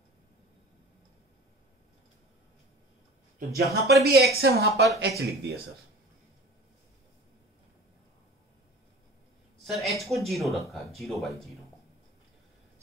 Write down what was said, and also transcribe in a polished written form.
तो जहां पर भी x है वहां पर h लिख दिया sir. Sir h को 0 रखा, 0 बाई 0।